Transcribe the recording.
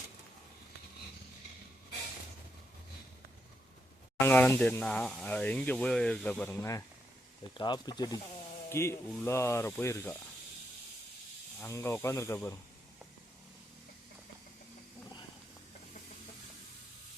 காணோன்னு தேடினா எங்கே போய் இருக்கா பாருங்களேன். காப்பி செடிக்கு உள்ளார போயிருக்கா. அங்கே உட்காந்துருக்கா பாருங்க.